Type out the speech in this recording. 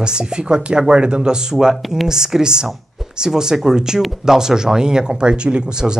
Fico aqui aguardando a sua inscrição. Se você curtiu, dá o seu joinha, compartilhe com seus